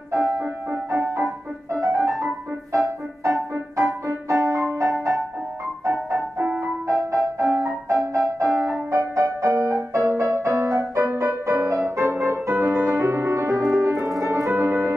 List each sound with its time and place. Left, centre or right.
0.1 s music: right
9.9 s music: right
11.4 s music: right
13.0 s music: right